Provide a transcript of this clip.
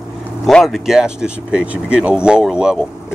A lot of the gas dissipates if you get in a lower level.